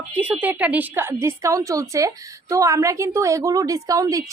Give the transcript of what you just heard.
কিছুতে একটা ডিসকাউন্ট চলছে, তো আমরা কিন্তু এগুলো ডিসকাউন্ট দিচ্ছি।